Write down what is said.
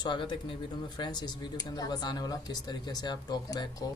स्वागत है एक नई वीडियो में। फ्रेंड्स, इस वीडियो के अंदर बताने वाला हूँ किस तरीके से आप टॉक बैक को।